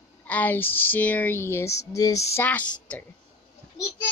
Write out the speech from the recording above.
A serious disaster.